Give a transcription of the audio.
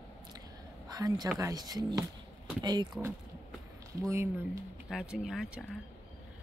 환자가 있으니 에이고 모임은 나중에 하자.